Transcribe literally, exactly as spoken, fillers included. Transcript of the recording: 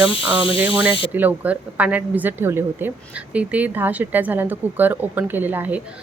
म्हणजे होण्यासाठी लवकर पाण्यात भिजत ठेवले होते. ते इथे दहा शिट्ट्या झाल्यानंतर कुकर ओपन केलेला आहे.